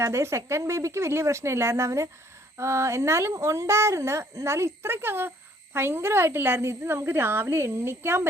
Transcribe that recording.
അതേ സെക്കൻഡ് ബേബിക്ക് വലിയ പ്രശ്നമില്ലായിരുന്നു അവന്, എന്നാലും ഉണ്ടായിരുന്നു, എന്നാലും ഇത്രയ്ക്കങ്ങ് ഭയങ്കരമായിട്ടില്ലായിരുന്നു. ഇത് നമുക്ക് രാവിലെ എണ്ണിക്കാൻ.